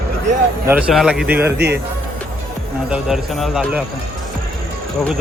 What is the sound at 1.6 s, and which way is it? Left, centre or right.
Speech, right.